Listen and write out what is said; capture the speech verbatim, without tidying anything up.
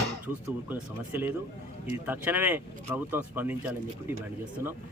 చూస్తూ ఊరుకునే సమస్య లేదు. ఇది తక్షణమే ప్రభుత్వం స్పందించాలని చెప్పి డిమాండ్ చేస్తున్నాం.